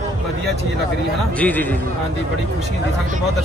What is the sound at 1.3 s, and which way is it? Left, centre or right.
Speech, centre.